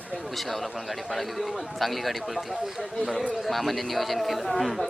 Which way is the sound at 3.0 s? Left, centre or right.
Centre.